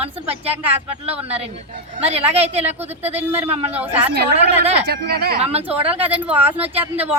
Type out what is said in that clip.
మనుషులు ప్రత్యేకంగా హాస్పిటల్లో ఉన్నారండి. మరి ఇలాగైతే ఇలా కుదురుతుందండి? మరి మమ్మల్ని ఒకసారి చూడాలి కదా, మమ్మల్ని చూడాలి కదండి. వాసన వచ్చేస్తుంది.